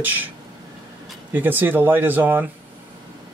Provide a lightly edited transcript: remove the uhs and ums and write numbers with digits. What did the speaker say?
You can see the light is on.